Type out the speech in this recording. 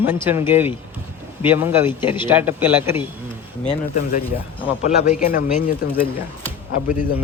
Manchurian gravy બે મંગાવી અત્યારે, સ્ટાર્ટઅપ પેલા કરી. મેનુ તમે જોઈ લો. આમાં પલ્લાભાઈ કે ને મેન્યુ તમે જોઈ લો. આ બધી તો.